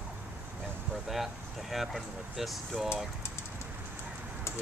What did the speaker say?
And for that to happen with this dog